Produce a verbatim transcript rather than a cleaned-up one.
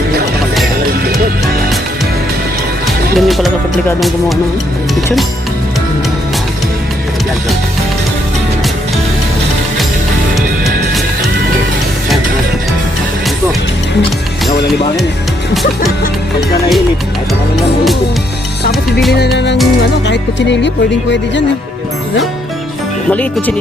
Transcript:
Ganyan pala kakomplikadong gumawa ng lechon. Ito. Wala, walang libangan eh. Pagka nainit, ay pangalan lang. Tapos bibili na na ng ano, kahit kutsinilyo, pwedeng pwede dyan eh. No? Maliit kung.